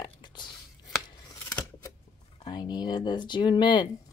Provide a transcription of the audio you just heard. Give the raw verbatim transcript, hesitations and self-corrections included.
I needed this June mid.